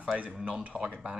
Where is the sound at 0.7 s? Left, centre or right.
Right.